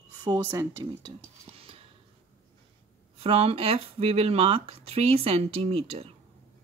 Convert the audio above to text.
4 centimeter. From F we will mark 3 centimeter.